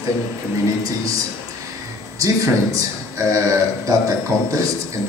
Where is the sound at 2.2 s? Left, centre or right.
Right.